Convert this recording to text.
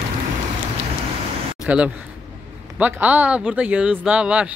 Bakalım. Bak, burada Yağızlar var.